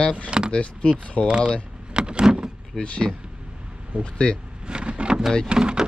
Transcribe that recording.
Десь тут сховали ключі. Ух ти. Навіть.